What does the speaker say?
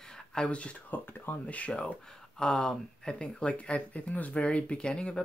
I was just hooked on the show. I think it was very beginning of